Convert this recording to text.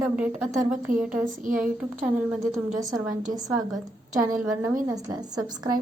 Update Atharva creators या YouTube चॅनलमध्ये तुमच्या सर्वांचे स्वागत. चॅनलवर नवीन असल्यास सबस्क्राईब.